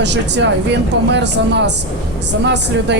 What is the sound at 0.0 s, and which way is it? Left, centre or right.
Speech, right.